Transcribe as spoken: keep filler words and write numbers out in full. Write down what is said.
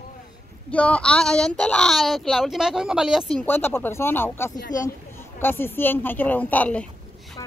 Yo, ah, allá en Tela, la última vez que fuimos valía cincuenta por persona o casi cien, casi cien, hay que preguntarle.